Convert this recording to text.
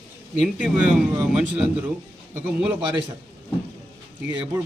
ఇంటి మనుషులందరూ ఒక మూల పారేశారు. ఇక ఎప్పుడు.